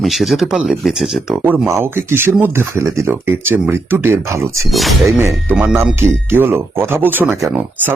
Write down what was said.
মিশে যেতে পারলে বেঁচে যেত। ওর মা ওকে কিসের মধ্যে ফেলে দিল? এর চেয়ে মৃত্যু ঢের ভালো ছিল। এই মেয়ে, তোমার নাম কি? কি হলো, কথা বলছো না কেন? স্যার।